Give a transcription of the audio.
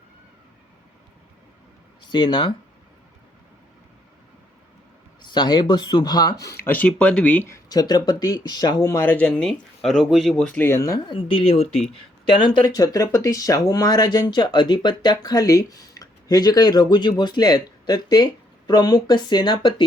सेना साहेब सुभा अशी पदवी छत्रपती शाहू महाराजांनी रघुजी भोसले यांना दिली होती. त्यानंतर छत्रपती शाहू महाराजांच्या अधिपत्याखाली हे जे काही रघुजी भोसले आहेत, तर ते प्रमुख सेनापती.